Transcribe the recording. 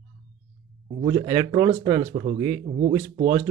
वो जो electrons transfer हो गए वो इस पॉजिटिव।